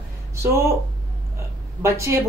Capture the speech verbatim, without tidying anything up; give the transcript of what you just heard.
सो, बच्चे।